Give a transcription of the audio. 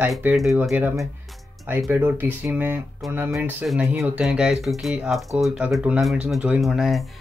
IPad वगैरह में, iPad और पीसी में टूर्नामेंट्स नहीं होते हैं गाइस, क्योंकि आपको अगर टूर्नामेंट्स में ज्वाइन होना है।